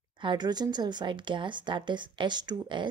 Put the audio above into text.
Hydrogen sulfide gas, that is H2S.